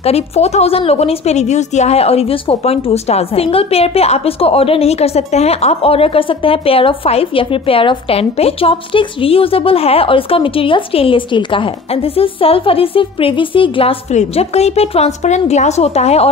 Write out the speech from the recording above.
करीब 4000 लोगों ने इस पे रिव्यूज दिया है और रिव्यूज 4.2 स्टार्स है। सिंगल पेयर पे आप इसको ऑर्डर नहीं कर सकते हैं, आप ऑर्डर कर सकते हैं पेयर ऑफ 5 या फिर पेयर ऑफ 10 पे। चॉपस्टिक्स रीयूजेबल है और इसका material stainless steel का है। And this is self adhesive privacy glass film. जब कहीं पे ट्रांसपेरेंट ग्लास होता है और